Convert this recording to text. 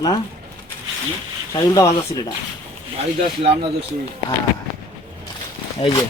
না, উল্টা বাজা ছিল এটা। বাড়িতে আসলাম না দোষী। হ্যাঁ, এই যে।